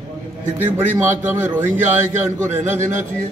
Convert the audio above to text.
इतनी बड़ी मात्रा में रोहिंग्या आए, क्या इनको रहना देना चाहिए?